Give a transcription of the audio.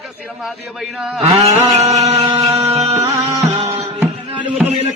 శిరమాదేవైనా. ఒకవేళ.